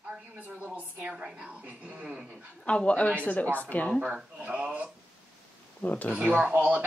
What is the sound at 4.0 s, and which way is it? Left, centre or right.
Speech, centre.